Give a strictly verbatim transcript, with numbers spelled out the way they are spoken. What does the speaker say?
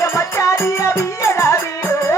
మచ్చాది బియ్యడాది.